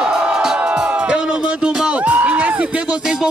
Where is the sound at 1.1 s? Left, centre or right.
Right.